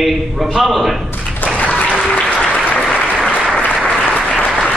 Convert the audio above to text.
Republican.